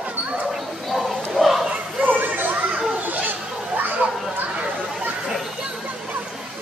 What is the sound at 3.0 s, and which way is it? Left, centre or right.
Chatter, right.